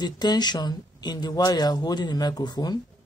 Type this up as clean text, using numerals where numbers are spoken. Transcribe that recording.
The tension in the wire holding the microphone.